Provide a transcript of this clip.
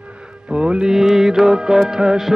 অলির কথা।